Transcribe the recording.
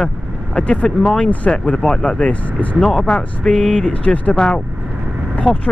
A different mindset with a bike like this. It's not about speed, it's just about pottering.